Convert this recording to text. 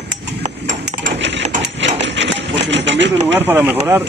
Porque me cambié de lugar para mejorar.